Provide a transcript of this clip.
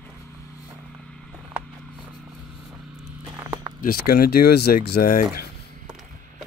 Just gonna do a zigzag.